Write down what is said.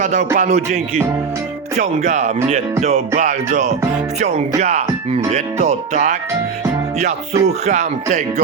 Dał panu dzięki. Wciąga mnie to bardzo, wciąga mnie to tak. Ja słucham tego.